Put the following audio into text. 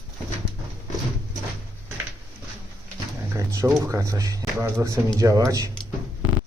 Jakaś czołówka coś nie bardzo chce mi działać.